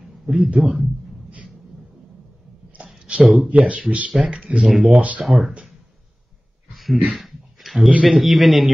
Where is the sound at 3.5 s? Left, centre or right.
Right.